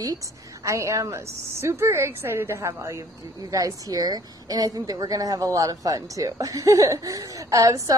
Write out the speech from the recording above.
I am super excited to have all you guys here, and I think that we're going to have a lot of fun too. So